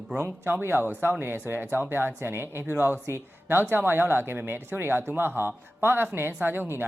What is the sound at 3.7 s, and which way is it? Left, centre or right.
Speech, right.